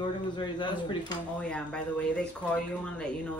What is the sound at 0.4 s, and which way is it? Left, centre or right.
Speech, centre.